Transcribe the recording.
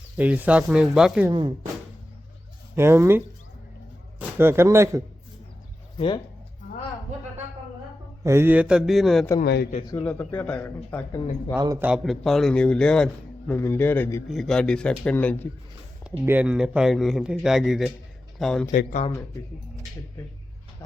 એ શાક ને એવું બાકી છે મમ્મી? હે મમ્મી, તો કરી નાખ્યું હે? હજી એ તો દી ને તમે કે સુલો તો પેટાવે, શાક કરી નાખ્યું. હાલો તો આપણે પાણી ને એવું લેવાનું, મમ્મી લેવડાવી દી. પછી ગાડી સાફ કરી નાખી. બેન ને ભાઈની તે જાગી જાય, જવાનું છે કામે પછી એટલે.